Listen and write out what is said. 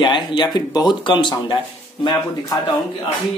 आए या फिर बहुत कम साउंड आए। मैं आपको दिखाता हूँ कि अभी।